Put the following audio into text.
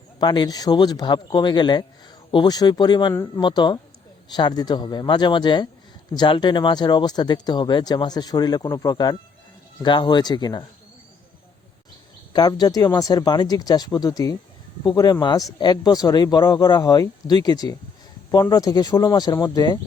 পানির সবুজ ভাব কমে গেলে অবশ্যই পরিমাণ মতো সার দিতে হবে। মাঝে মাঝে জাল টেনে মাছের অবস্থা দেখতে হবে যে মাছের শরীরে কোনো প্রকার ঘা হয়েছে কিনা। কার্প জাতীয় মাছের বাণিজ্যিক চাষ পদ্ধতি: পুকুরে মাছ এক বছরেই বড় করা হয় 2 কেজি। 15 থেকে 16 মাসের মধ্যে।